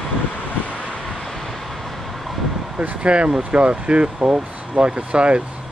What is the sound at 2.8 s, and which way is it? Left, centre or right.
Speech, right.